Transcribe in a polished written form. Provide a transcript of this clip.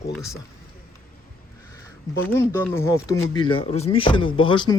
Колеса. Балон даного автомобіля розміщено в багажному.